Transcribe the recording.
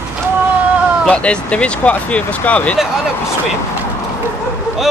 Oh. Like there is quite a few of us going. I'll help you swim. I